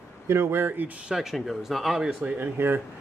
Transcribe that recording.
you know, where each section goes. Now, obviously in here,